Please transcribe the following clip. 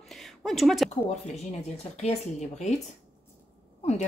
وأنتم تكور في العجينة ديالتي القياس اللي بغيت وندير.